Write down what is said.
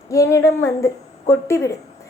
என்னிடம் வந்து கொட்டிவிடு.